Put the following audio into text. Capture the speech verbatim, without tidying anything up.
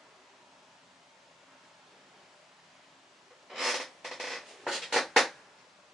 (no speech)